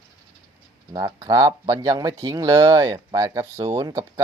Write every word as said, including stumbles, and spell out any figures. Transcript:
นะครับ มันยังไม่ทิ้งเลย แปด กับ ศูนย์ กับ